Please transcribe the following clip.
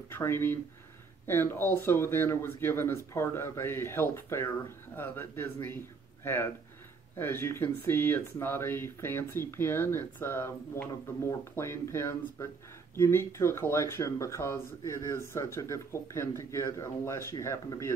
Training, and also then it was given as part of a health fair that Disney had. As you can see, it's not a fancy pin. It's one of the more plain pins, but unique to a collection because it is such a difficult pin to get unless you happen to be a